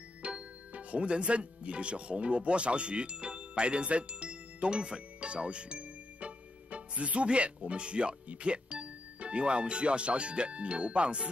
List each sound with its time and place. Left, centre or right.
0.2 s speech: right